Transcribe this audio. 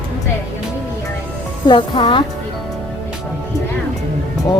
ตั้งแต่ยังไม่มีอะไรเลย เหรอคะ 10 กว่าปีแล้ว โอ้